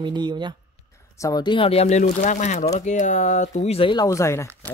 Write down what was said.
Mini nhá. Sản phẩm tiếp theo thì em lên luôn cho bác mã hàng đó là cái túi giấy lau giày này. Đấy,